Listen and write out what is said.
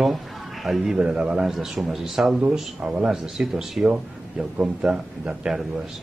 El llibre de balanç de sumes i saldos, el balanç de situació i el compte de pèrdues.